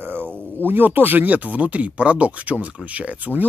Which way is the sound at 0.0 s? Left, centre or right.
Right.